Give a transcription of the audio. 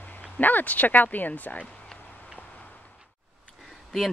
Now let's check out the inside. The